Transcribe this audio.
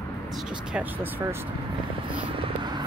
Let's just catch this first.